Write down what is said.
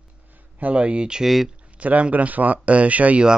Hello YouTube, today I'm going to show you how